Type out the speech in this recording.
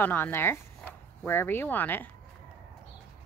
On there, wherever you want it.